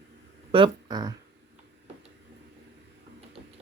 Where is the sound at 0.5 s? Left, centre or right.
Centre.